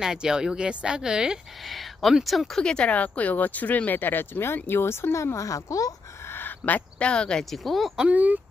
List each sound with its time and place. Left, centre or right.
0.0 s speech: centre
1.7 s a sound: centre
2.2 s speech: centre
2.6 s speech: centre
2.9 s speech: left
6.6 s speech: left
7.1 s speech: centre
7.5 s speech: centre
8.1 s speech: right